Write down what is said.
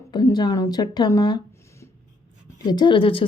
95. છઠ્ઠામાં 4600.